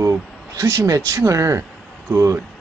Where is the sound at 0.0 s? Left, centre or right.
Right.